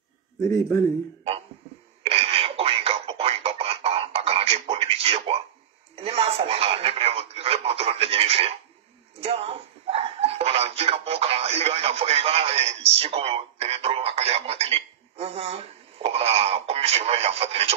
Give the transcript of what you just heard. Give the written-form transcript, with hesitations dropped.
Ne b'i ba neni. Ko in ka ban tan, a kana kɛ polémique ye quoi. Ne m'a faamuya. Voilà, ne b'o dɔrɔn de ɲini i fɛ. Jɔn? Voilà, k'i ka bɔ ka i ka yafa, i ka Siko deli dɔrɔn, a ka yafa deli. Voilà, komi Firmin yafa deli cogo.